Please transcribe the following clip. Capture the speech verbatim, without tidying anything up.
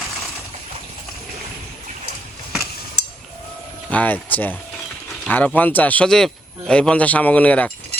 আচ্ছা, আরো পঞ্চাশ। সজীব, এই পঞ্চাশ আমাকে নিয়ে রাখ।